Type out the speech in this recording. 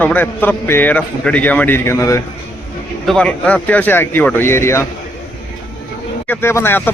ഇവിടെ എത്ര പേരെ ഫുഡ് അടിക്കാൻ വേണ്ടി ഇരിക്കുന്നത്. ഇത് വളരെ അത്യാവശ്യം ആക്റ്റീവ് കേട്ടോ ഈ ഏരിയ. എത്തിയപ്പോൾ നേരത്തെ.